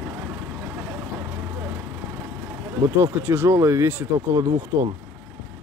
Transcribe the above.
Бытовка тяжелая, весит около 2 тонн.